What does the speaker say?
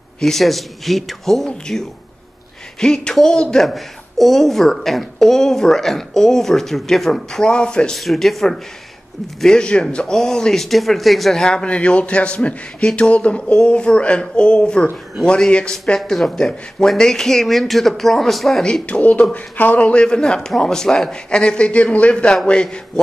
He says, he told you. He told them over and over and over through different prophets, through different visions, all these different things that happened in the Old Testament. He told them over and over what he expected of them. When they came into the promised land, he told them how to live in that promised land. And if they didn't live that way,